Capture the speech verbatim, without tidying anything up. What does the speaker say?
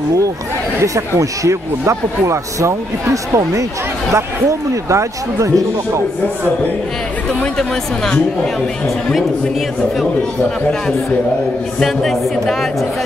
Valor desse aconchego da população e principalmente da comunidade estudantil local. É, eu estou muito emocionada, realmente. É muito bonito ver o povo na praça. E tantas cidades.